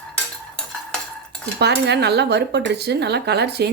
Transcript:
பாருங்கள், நல்லா வறுபட்டுருச்சு, நல்லா கலர் சேஞ்ச்.